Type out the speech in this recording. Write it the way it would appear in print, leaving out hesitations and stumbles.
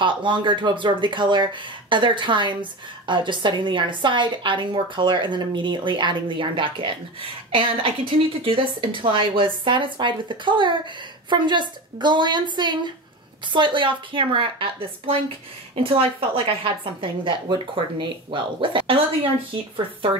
Longer to absorb the color. Other times, just setting the yarn aside, adding more color, and then immediately adding the yarn back in. And I continued to do this until I was satisfied with the color from just glancing slightly off camera at this blank until I felt like I had something that would coordinate well with it. I let the yarn heat for 30